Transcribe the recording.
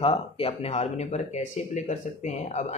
कि अपने हारमोनियम पर कैसे प्ले कर सकते हैं। अब।